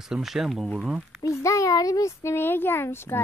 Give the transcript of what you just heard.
Isırmış yani bunu burnu. Bizden yardım istemeye gelmiş galiba.